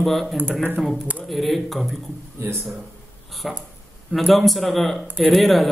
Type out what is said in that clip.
به انټرنیټ نه پوره array کاپي کو. Yes sir. ښه، نو دا موږ سره هغه array را.